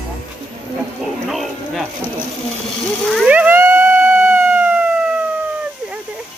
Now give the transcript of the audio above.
Oh no. Ya. Si Ade.